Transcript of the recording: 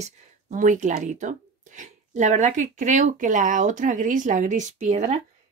Muy clarito. La verdad que creo que la otra gris, la gris piedra,